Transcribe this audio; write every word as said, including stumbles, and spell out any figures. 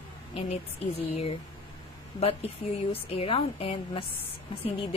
And it's easier. But if you use a round end, mas, mas hindi